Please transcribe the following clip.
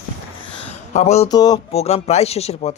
আপাতত প্রোগ্রাম প্রায় শেষের পথে।